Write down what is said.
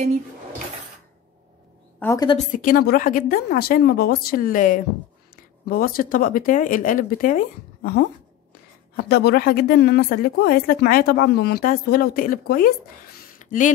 تاني اهو كده بالسكينة براحة جدا عشان ما بوظش الطبق بتاعي، القالب بتاعي اهو. هبدا بالراحة جدا ان أنا اسلكه، هيسلك معايا طبعا بمنتهى السهولة وتقلب كويس. ليه؟